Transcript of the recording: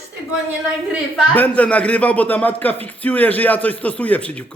Tego nie nagrywać. Będę nagrywał, bo ta matka fikcjuje, że ja coś stosuję przeciwko.